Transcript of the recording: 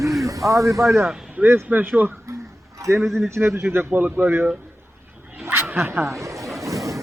Abi var ya, resmen şu denizin içine düşecek balıklar ya.